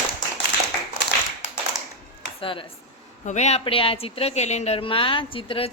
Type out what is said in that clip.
સરસ. હવે આપણે આ ચિત્ર કેલેન્ડરમાં ચિત્ર